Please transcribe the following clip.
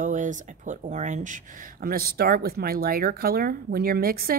Is I put orange. I'm going to start with my lighter color. When you're mixing,